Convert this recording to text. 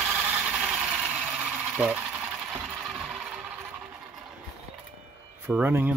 But for running in